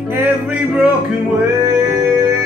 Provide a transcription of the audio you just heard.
Every broken way.